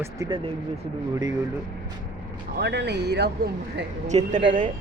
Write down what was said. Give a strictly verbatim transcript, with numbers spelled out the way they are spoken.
মস্তিটা দেখবে শুধু ঘুড়িগুলো। আমারটা না এরকম। চেত্তাটা দে।